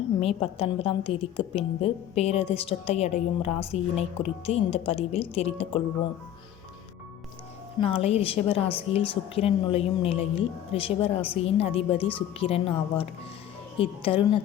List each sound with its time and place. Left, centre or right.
0.2 s a woman's voice: left
7.8 s a woman's voice: left